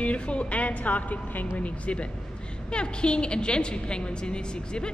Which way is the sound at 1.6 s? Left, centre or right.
Left.